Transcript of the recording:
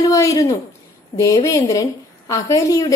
ആയിരുന്നു. ദേവേന്ദ്രൻ അഹല്യയുടെ